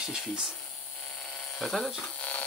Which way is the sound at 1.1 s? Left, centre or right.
Centre.